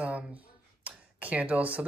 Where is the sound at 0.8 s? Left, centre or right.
Right.